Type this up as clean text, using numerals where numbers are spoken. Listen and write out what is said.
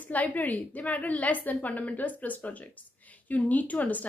Library, they matter less than fundamentals plus projects. You need to understand.